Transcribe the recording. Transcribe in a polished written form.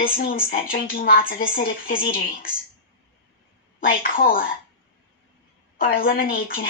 This means that drinking lots of acidic fizzy drinks, like cola or lemonade, can